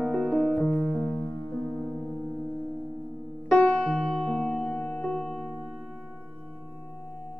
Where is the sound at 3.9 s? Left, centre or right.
Centre.